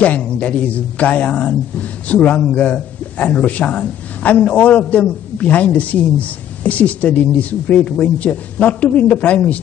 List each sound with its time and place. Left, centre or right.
0.0 s speech: centre